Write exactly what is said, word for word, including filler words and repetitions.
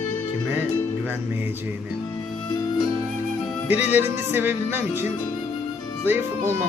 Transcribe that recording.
Kime güvenmeyeceğini. Birilerini sevebilmem için zayıf olmam.